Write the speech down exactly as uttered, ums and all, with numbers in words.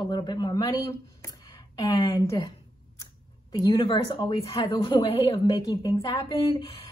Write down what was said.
A little bit more money, and the universe always has a way of making things happen.